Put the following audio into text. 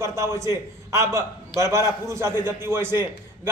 કરતા હોય છે. આ ભરભરા પુરુષ સાથે જતી હોય છે.